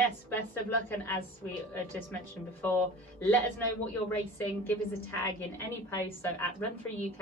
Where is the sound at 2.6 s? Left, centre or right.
Centre.